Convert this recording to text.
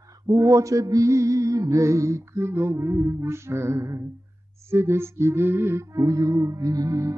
O, ce bine-i când o ușă se deschide cu iubire.